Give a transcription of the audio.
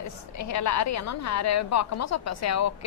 Hela arenan här bakom oss hoppas jag och.